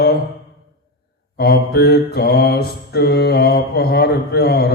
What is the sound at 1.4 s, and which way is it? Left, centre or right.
Mantra, left.